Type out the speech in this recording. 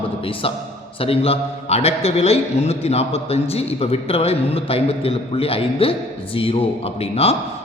பைசா. சரிங்களா? அடக்க விலை 345, இப்போ விற்ற விலை 357.50 அப்படின்னா.